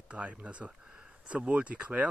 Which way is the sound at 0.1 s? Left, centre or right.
Right.